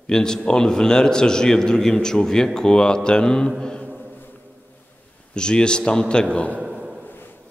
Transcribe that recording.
Więc on w nerce żyje w drugim człowieku, a ten żyje z tamtego.